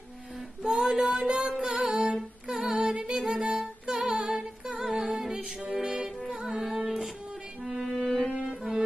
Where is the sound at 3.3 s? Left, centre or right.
Right.